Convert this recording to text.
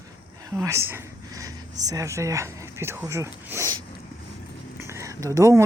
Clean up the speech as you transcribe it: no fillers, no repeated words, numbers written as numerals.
Ось, все вже я підходжу додому.